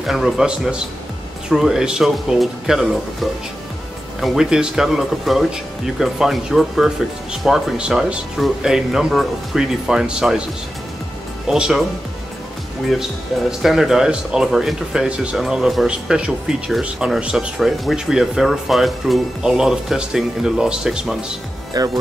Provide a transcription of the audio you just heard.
And robustness through a so-called catalog approach. And with this catalog approach, you can find your perfect SparkWing size through a number of predefined sizes. Also, we have standardized all of our interfaces and all of our special features on our substrate, which we have verified through a lot of testing in the last 6 months.